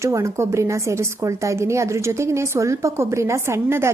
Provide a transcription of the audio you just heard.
ಒಣಕೊಬ್ಬರಿನ ಸೇರಿಸ್ಕೊಳ್ತಾ ಇದ್ದೀನಿ. ಅದ್ರ ಜೊತೆಗೆ ಸ್ವಲ್ಪ ಕೊಬ್ಬರಿನ ಸಣ್ಣದಾಗಿ.